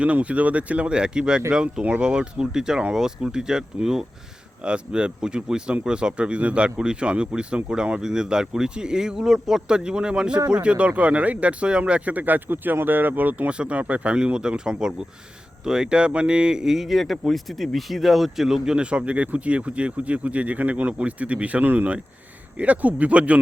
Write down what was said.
মুর্শিদাবাদের ছেলে, আমাদের একই ব্যাকগ্রাউন্ড। তোমার বাবা স্কুল টিচার, আমার বাবা স্কুল টিচার। তুমিও প্রচুর পরিশ্রম করে সফটওয়্যার বিজনেস দাঁড় করিয়েছো, আমিও পরিশ্রম করে আমার বিজনেস দাঁড় করিয়েছি। এইগুলোর পর তার জীবনে মানুষের পরিচয় দরকার হয় না, right? That's why আমরা একসাথে কাজ করছি। আমাদের একটা বড়, তোমার সাথে আমার প্রায় ফ্যামিলির মতো এখন সম্পর্ক। তো এটা মানে এই যে একটা পরিস্থিতি বিষিয়ে দেওয়া হচ্ছে লোকজনের সব জায়গায় খুঁচিয়ে খুঁচিয়ে খুঁচিয়ে খুঁচিয়ে, যেখানে কোনো পরিস্থিতি বিষানোরই নয়, এটা খুব বিপজ্জনক।